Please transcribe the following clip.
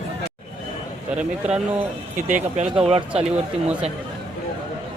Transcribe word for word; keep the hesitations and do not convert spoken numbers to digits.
तर मित्रांनो, इथे एक आपल्याला गवळाट चालीवरती म्हस आहे.